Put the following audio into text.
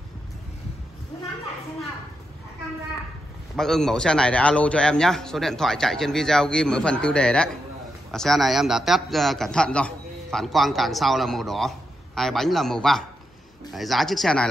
Bác ưng mẫu xe này thì alo cho em nhé. Số điện thoại chạy trên video ghim ở phần tiêu đề đấy. Và xe này em đã test cẩn thận rồi. Phản quang càng sau là màu đỏ, hai bánh là màu vàng. Đấy, giá chiếc xe này.